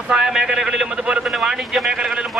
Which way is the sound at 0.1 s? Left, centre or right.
Centre.